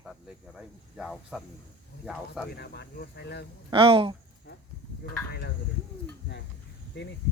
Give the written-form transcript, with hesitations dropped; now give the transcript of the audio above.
ตัดเหล็กอะไรยาวสั้น ยาวสั้น เอ้า ที่นี่